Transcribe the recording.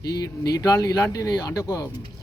ఇలాంటి అంటే ఒక